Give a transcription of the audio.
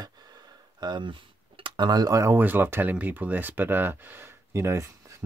And I always love telling people this, but you know,